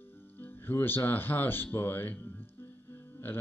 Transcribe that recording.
Who was our houseboy at